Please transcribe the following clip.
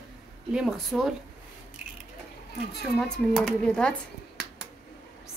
اللي مغسول. هانتوما 8 د البيضات.